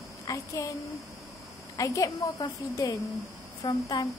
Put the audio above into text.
I get more confident from time.